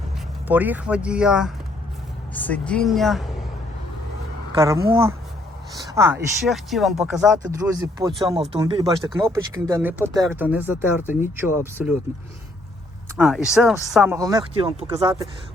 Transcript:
Поріг водія, сидіння, кермо. А, і ще хотів вам показати, друзі, по цьому автомобілю. Бачите, кнопочки ніде не потерта, не затерта, нічого абсолютно. А, і ще саме головне хотів вам показати.